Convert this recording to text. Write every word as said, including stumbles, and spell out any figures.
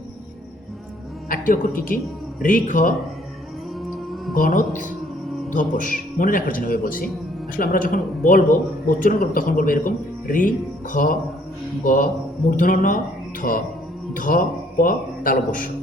আটটি অক্ষর কি কি? রি, খ, গণত, ধপস। মনে রাখার জন্য আমি বলছি, আসলে আমরা যখন বলবো বা উচ্চারণ করবো তখন বলবো এরকম রি, খ, গ, মূর্ধন্য ন, থ, ধ, প, তালবস্য।